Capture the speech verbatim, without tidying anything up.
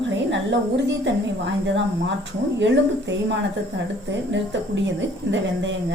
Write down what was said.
நல்ல உறுதித்தன்மை வாய்ந்ததாக மாற்றும். எலும்பு தேய்மானத்தை தடுத்து நிறுத்தக்கூடியது இந்த வெந்தயங்க.